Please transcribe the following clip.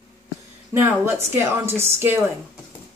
Now let's get on to scaling.